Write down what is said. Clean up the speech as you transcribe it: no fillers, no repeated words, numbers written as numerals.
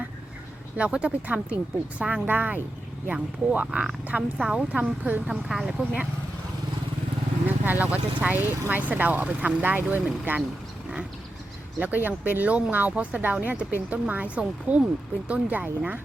เราก็จะไปทำสิ่งปลูกสร้างได้ อย่างพวกทำเสาทำเพิงทำคานอะไรพวกเนี้ย นะคะ เราก็จะใช้ไม้สะเดาเอาไปทำได้ด้วยเหมือนกันนะ แล้วก็ยังเป็นร่มเงาเพราะสะเดาเนี่ยจะเป็นต้นไม้ทรงพุ่มเป็นต้นใหญ่นะ